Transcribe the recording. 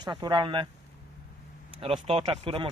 Naturalne roztocza, które